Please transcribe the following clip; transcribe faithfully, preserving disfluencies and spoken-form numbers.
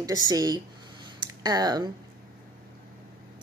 To see. Um,